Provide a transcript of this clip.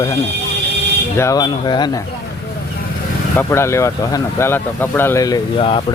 હે ને જવાનું હે ને કપડાં લેવા, તો હે ને પહેલાં તો કપડાં લઈ લઈ આપણે.